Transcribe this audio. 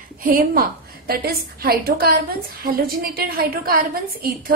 HEMA, that is hydrocarbons, halogenated hydrocarbons, ether.